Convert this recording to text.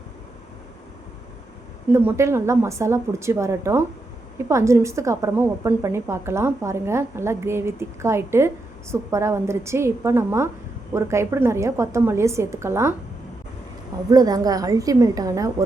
இந்த முட்டையில் நல்லா மசாலா பிடிச்சி வரட்டும். இப்போ 5 நிமிஷத்துக்கு அப்புறமா ஓப்பன் பண்ணி பார்க்கலாம். பாருங்கள், நல்லா கிரேவி திக்காயிட்டு சூப்பராக வந்துருச்சு. இப்போ நம்ம ஒரு கைப்பிடி நிறையா கொத்தமல்லியை சேர்த்துக்கலாம். அவ்வளோதாங்க, அல்டிமேட்டான ஒரு